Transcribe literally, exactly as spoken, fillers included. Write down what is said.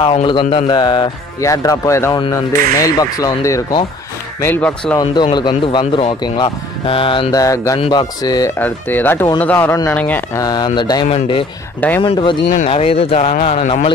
உங்களுக்கு வந்து அந்த ஏர் ட்ராப்போ ஏதோ ஒன்று வந்து மெயில் பாக்ஸில் வந்து இருக்கும். மெயில் பாக்ஸில் வந்து உங்களுக்கு வந்து வந்துடும், ஓகேங்களா? அந்த கன் பாக்ஸு, அடுத்து ஏதாட்டும் ஒன்று தான் வரும்னு நினைக்கிறேன். அந்த டைமண்டு டைமண்டு பார்த்திங்கன்னா நிறைய இது தராங்க. ஆனால் நம்மளுக்கு.